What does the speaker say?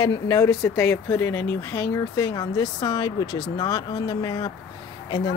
And notice that they have put in a new hanger thing on this side, which is not on the map. And then